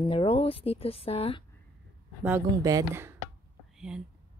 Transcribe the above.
Rose dito sa bagong bed. Ayan.